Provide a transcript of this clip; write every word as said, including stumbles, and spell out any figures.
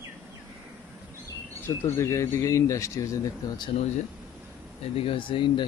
চতুর্দিকে এদিকে ইন্ডাস্ট্রি হয়েছে, দেখতে পাচ্ছেন ওই যে এদিকে হচ্ছে ইন্ডাস্ট্রি।